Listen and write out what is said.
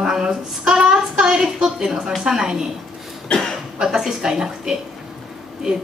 Scala 使える人っていうのがその社内に私しかいなくて。